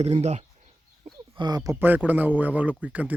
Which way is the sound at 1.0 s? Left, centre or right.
Right.